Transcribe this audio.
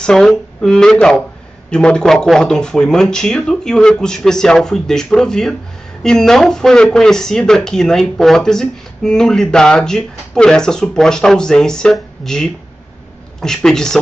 Legal. De modo que o acórdão foi mantido e o recurso especial foi desprovido e não foi reconhecida aqui na hipótese nulidade por essa suposta ausência de expedição.